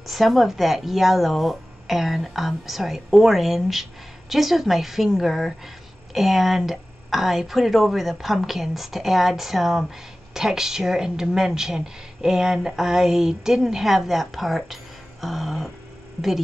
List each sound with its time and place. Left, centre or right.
0.0 s a woman's voice: centre